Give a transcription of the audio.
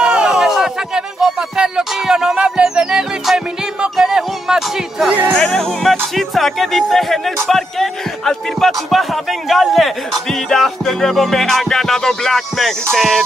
Lo que pasa es que vengo para hacerlo, tío. No me hables de negro y feminismo, que eres un machista. Eres un machista, ¿qué dices en el parque? Al Tirpa tú vas a vengarle. Dirás de nuevo me ha ganado Black Man. Te